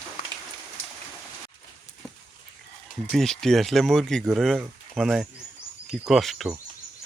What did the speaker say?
বৃষ্টি আসলে মুরগি করে মানে কি কষ্ট।